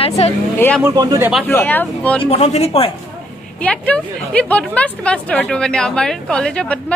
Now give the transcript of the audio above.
তাৰপিছত এয়া মোৰ বন্ধু দেৱাতুৰ, প্ৰথম শ্ৰেণীত পঢ়ে। ইয়াকতো এই বদমাছ মাষ্টৰটো, মানে আমাৰ কলেজৰ বদমাছ।